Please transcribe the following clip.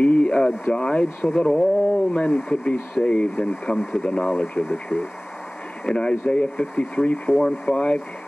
He died so that all men could be saved and come to the knowledge of the truth. In Isaiah 53, 4 and 5,